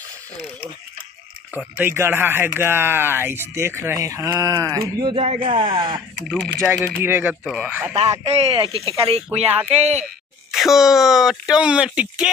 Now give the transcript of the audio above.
कतई गड्ढा है गाइस, देख रहे हैं। डूबियो जाएगा, डूब जाएगा, गिरेगा तो। पता के कि करी कुया के ऑटोमेटिक।